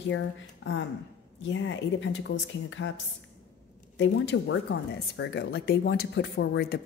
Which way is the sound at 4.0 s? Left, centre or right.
Left.